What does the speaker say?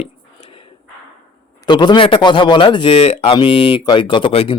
তো প্রথমে একটা কথা বলার যে আমি গত কয়েকদিন